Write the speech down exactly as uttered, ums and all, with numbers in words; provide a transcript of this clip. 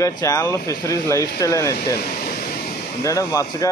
Channel fisheries life style అని పెట్టాను. ఎందుకంటే మత్స్యకారు.